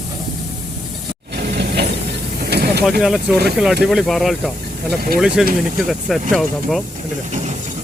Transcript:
അപ്പോൾ അത് നല്ല ചൊറുക്കുള്ള അടിപൊളി പാറ കേട്ടോ. നല്ല പോളിഷ് ചെയ്ത് എനിക്ക് സെറ്റാവും സംഭവം കണ്ടില്ലേ.